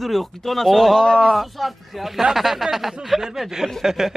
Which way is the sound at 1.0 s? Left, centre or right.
Left.